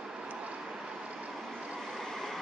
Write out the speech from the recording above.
(no speech)